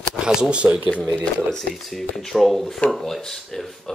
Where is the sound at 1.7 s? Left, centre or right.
Centre.